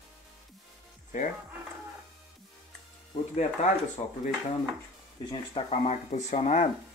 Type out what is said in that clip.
Certo? Outro detalhe, pessoal, aproveitando que a gente está com a máquina posicionada,